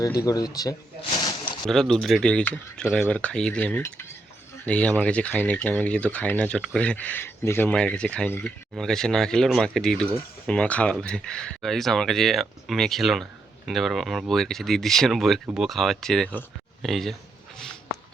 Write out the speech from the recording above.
Ready করে দিচ্ছে। বন্ধুরা, দুধ রেডি হয়ে গেছে, চলো এবার খাইয়ে দিই আমি। দেখি আমার কাছে খাই নাকি। আমার কাছে তো খাই না চট করে, দেখি ওর মায়ের কাছে খাই নাকি। আমার কাছে না খেলে ওর মাকে দিয়ে দেবো, ওর মা খাওয়াবে। গাইস, আমার কাছে মেয়ে খেলো না, কিন্তু এবার আমার বউয়ের কাছে দিয়ে দিচ্ছি, আমার বউয়ের বউ খাওয়াচ্ছে। দেখো এই যে।